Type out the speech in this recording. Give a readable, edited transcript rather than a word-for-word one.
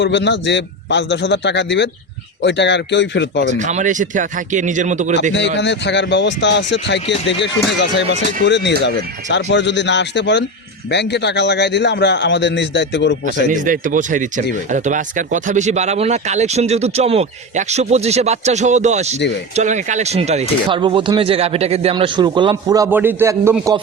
করবেন না, যে 5-10 হাজার টাকা দিবেন ওই টাকা আর কেউই ফেরত পাবেন না। খামারে এসে থাকিয়ে নিজের মতো করে দেখে আপনি এখানে থাকার ব্যবস্থা আছে, থাইকে দেখে শুনে যাচাই বাছাই করে নিয়ে যাবেন। তারপরে যদি না আসতে পারেন ব্যাংকে টাকা লাগাই দিলে আমরা আমাদের নিজ দায়িত্বে গরু পৌঁছাই নিজ দায়িত্ব পৌঁছাই দিচ্ছেন। জি ভাই। আচ্ছা, তবে আজকে আর কথা বেশি বাড়াবো না, কালেকশন যেহেতু চমক, 125-এ বাচ্চা সহ 10। জি ভাই। চলেন কালেকশনটা দেখি। সর্বপ্রথমে যে গাভিটাকে দিয়ে আমরা শুরু করলাম, পুরা বডি তো একদম।